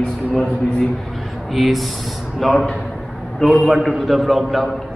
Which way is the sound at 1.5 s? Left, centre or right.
Centre.